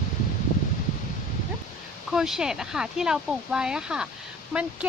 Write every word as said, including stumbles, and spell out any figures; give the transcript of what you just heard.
โคเชตนะคะที่เราปลูกไว้อะค่ะ มันเ